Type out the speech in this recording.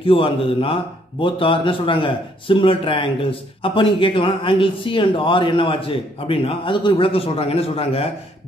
Q இருந்ததுன்னா both are என்ன சொல்கிறாங்க? Similar triangles. அப்போ நீங்கள் கேட்கலாம், angle C and R என்னவாச்சு அப்படின்னா அதுக்கு ஒரு விளக்கம் சொல்கிறாங்க. என்ன சொல்கிறாங்க?